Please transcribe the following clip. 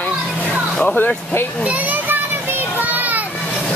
Oh, there's Peyton. This is gonna be fun.